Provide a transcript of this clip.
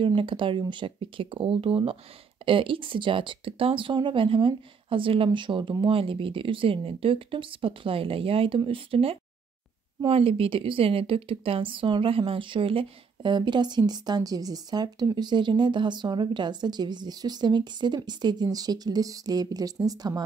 Ne kadar yumuşak bir kek olduğunu. İlk sıcağı çıktıktan sonra ben hemen hazırlamış olduğum muhallebiyi de üzerine döktüm. Spatula ile yaydım üstüne. Muhallebiyi de üzerine döktükten sonra hemen şöyle biraz Hindistan cevizi serptim üzerine. Daha sonra biraz da cevizli süslemek istedim. İstediğiniz şekilde süsleyebilirsiniz. Tamamen.